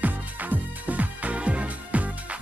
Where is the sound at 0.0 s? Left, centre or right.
Right.